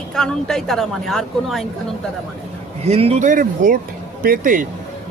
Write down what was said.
কানুনটাই তারা মানে, আর কোনো আইন কানুন তারা মানে না। হিন্দুদের ভোট পেতে।